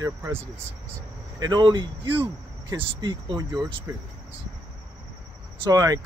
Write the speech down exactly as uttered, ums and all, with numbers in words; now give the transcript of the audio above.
Their presidencies. And only you can speak on your experience. So I